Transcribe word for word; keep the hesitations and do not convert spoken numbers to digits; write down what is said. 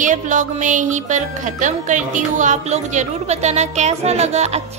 ये ब्लॉग मैं यहीं पर ख़त्म करती हूँ। आप लोग ज़रूर बताना कैसा लगा। अच्छा।